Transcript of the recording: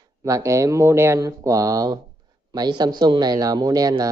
Và cái model của máy Samsung này là model là.